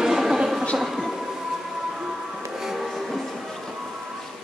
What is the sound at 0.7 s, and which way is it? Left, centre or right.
Music, centre.